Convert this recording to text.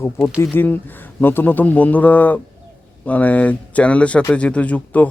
প্রতিদিন নতুন নতুন বন্ধুরা মানে চ্যানেলের সাথে যেহেতু যুক্ত।